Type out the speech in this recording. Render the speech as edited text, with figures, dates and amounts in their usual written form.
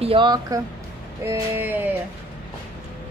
Tapioca.